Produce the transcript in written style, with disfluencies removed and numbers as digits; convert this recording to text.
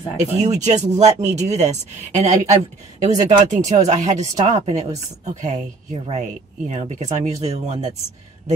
If you just let me do this. And I it was a God thing too. I had to stop, and it was, okay, you're right. You know, because I'm usually the one that's the